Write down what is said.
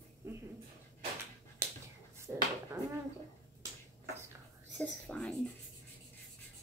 So I'm gonna do this color. This is fine.